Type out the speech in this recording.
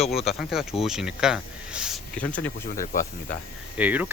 다 상태가 좋으시니까 이렇게 천천히 보시면 될 것 같습니다. 예, 이렇게.